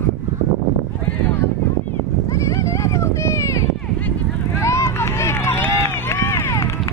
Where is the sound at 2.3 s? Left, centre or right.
Left.